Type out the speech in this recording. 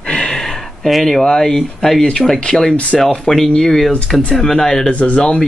Anyway, maybe he's trying to kill himself when he knew he was contaminated as a zombie.